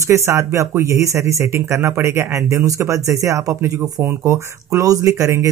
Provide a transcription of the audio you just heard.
उसके साथ भी आपको यही सारी सेटिंग करना पड़ेगा। एंड then उसके बाद जैसे आप अपने जो फोन को क्लोजली करेंगे।